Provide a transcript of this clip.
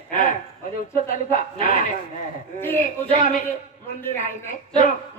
हा. म्हणजे उत्सव चालू का? हा. ते जो आम्ही मंदिर आहे नाही. जो.